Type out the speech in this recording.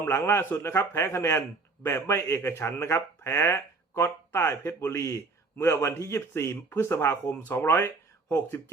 หลังล่าสุดนะครับ แพ้คะแนนแบบไม่เอกฉันท์นะครับ แพ้ก๊อตใต้เพชรบุรี เมื่อวันที่ 24 พฤษภาคม 267